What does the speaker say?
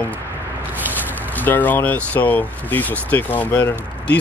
Dirt on it so these will stick on better.